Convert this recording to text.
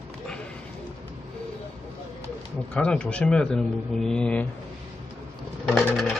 가장 조심해야 되는 부분이